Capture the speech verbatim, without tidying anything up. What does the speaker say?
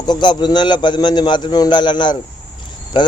ఒక్కొక్క బృందంలో పది మంది మాత్రమే ఉండాలన్నారు.